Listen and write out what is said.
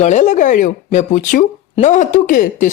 ગળે લગાડ્યો. મેં પૂછ્યું ન હતું કે તે.